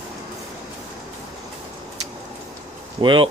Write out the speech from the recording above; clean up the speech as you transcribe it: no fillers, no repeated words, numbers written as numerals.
Well,